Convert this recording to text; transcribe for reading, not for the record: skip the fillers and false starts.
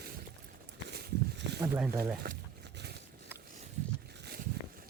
Mat lain tai le.